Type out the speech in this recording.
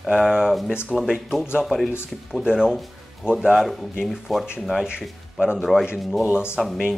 Mesclando aí todos os aparelhos que poderão rodar o game Fortnite para Android no lançamento.